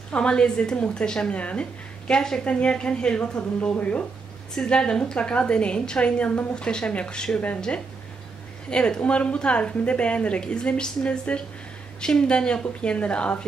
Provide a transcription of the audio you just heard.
Ama lezzeti muhteşem yani. Gerçekten yerken helva tadında oluyor. Sizler de mutlaka deneyin. Çayın yanına muhteşem yakışıyor bence. Evet, umarım bu tarifimi de beğenerek izlemişsinizdir. Şimdiden yapıp yiyenlere afiyet.